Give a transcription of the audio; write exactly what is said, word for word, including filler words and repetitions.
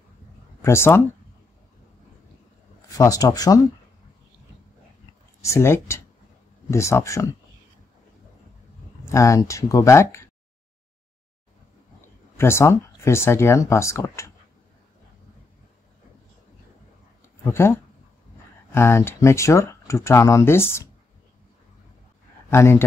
Press on first option, select this option and go back, press on Face I D and passcode. Okay, and make sure to turn on this and enter.